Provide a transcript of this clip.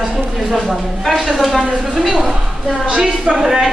Наступні завдання. Перше завдання зрозуміло? Шість портретів.